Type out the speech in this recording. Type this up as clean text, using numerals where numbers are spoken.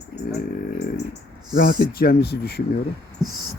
Rahat edeceğimizi düşünüyorum.